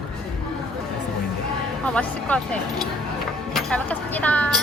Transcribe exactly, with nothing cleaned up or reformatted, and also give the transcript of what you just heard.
맛있어 보이는데. 아, 맛있을 것 같아. 잘 먹겠습니다.